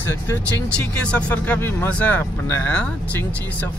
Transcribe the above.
सकते हो चिंगची के सफ़र का भी मज़ा अपना है। चिंगची सफ़र।